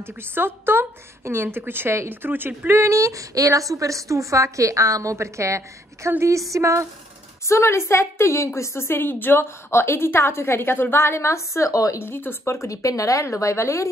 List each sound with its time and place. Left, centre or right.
0.2 s a woman's voice: right
2.8 s a woman's voice: right
7.4 s a woman's voice: left
12.0 s speech: left